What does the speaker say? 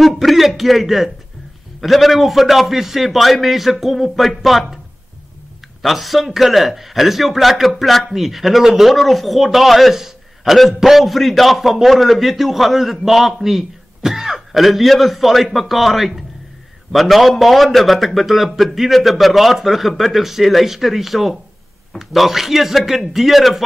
Hoe breek jy dit? En dit wat ek wil vandag weer sê, baie mense kom op my pad. Dan sink hulle. Hulle is nie op lekker plek nie en hulle wonder of God daar is. Hulle is bang vir die dag van môre. Hulle weet nie hoe gaan hulle dit maak nie. Hulle lewe val uit mekaar uit. Maar na maande wat ek met hulle bedien het en beraad vir hulle gebid en sê, luister hierso. Daar's geestelike deure.